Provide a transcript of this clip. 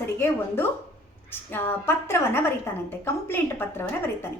ಒಂದು ಪತ್ರವನ್ನು ಬರೀತಾನಂತೆ, ಕಂಪ್ಲೇಂಟ್ ಪತ್ರವನ್ನು ಬರೀತಾನೆ.